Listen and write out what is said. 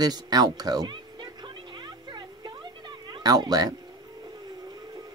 This Outco outlet.